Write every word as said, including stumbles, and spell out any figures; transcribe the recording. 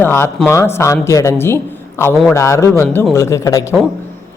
ஆத்மா சாந்தி அடைஞ்சி அவங்களோட அருள் வந்து உங்களுக்கு கிடைக்கும்.